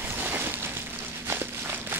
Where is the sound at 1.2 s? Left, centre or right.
Right.